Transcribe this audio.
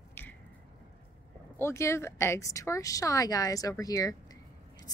We'll give eggs to our shy guys over here. It's